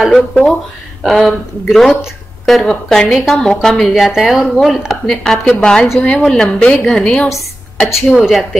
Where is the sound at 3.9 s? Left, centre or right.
Centre.